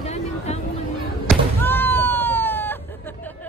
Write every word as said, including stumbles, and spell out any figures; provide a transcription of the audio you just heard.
Daming tao ngayon.